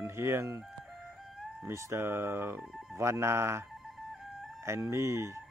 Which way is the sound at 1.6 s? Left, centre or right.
Right.